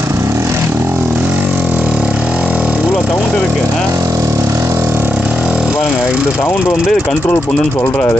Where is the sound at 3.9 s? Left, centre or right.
Right.